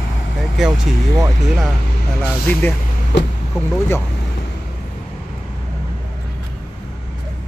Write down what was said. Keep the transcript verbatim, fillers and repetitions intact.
Đấy, keo chỉ mọi thứ là là, là zin đẹp, không lỗi nhỏ.